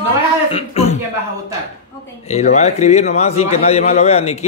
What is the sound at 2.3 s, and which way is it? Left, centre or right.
A man's voice, left.